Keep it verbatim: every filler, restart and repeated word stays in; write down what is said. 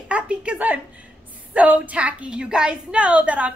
Happy because I'm so tacky. You guys know that I'm